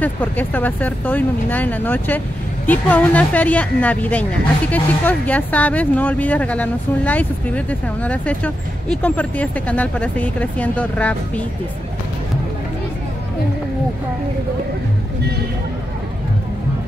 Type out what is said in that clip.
Porque esto va a ser todo iluminado en la noche, tipo una feria navideña. Así que chicos, ya sabes, no olvides regalarnos un like, suscribirte si aún no lo has hecho y compartir este canal para seguir creciendo rapidísimo.